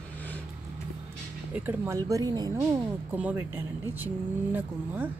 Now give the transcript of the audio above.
ఇక్కడ మల్బరీ నేను కొమ్మ పెట్టానండి, చిన్న కొమ్మ.